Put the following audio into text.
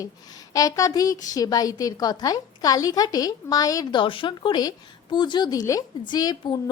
একাধিক সেবাইতের কথায় কালীঘাটে মায়ের দর্শন করে পুজো দিলে যে পুণ্য।